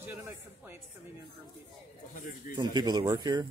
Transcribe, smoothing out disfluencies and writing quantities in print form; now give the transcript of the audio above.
Legitimate complaints coming in from people. From people that work here?